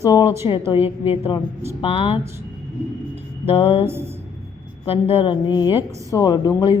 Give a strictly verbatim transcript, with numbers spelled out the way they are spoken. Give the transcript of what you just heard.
સોળ છે, તો એક, બે, ત્રણ, પાંચ, દસ, પંદર અને એક સોળ. ડુંગળી.